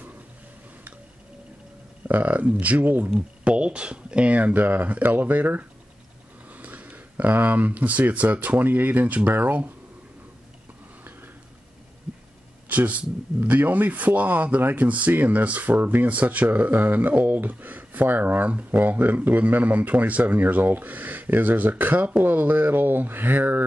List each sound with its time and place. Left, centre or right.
2.0 s speech: right
3.1 s speech: right
12.6 s speech: right